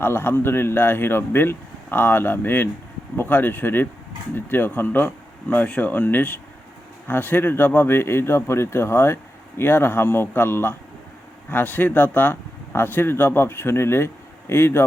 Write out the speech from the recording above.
আলহামদুলিল্লাহি রব্বিল আলামিন। বুখারী শরীফ দ্বিতীয় খণ্ড 919। হাসির জবাবে এই দোয়া পড়িতে হয়, ইয়ারহামুকাল্লাহ। হাসিদাতা হাসির জবাব শুনিলে এই দোয়া।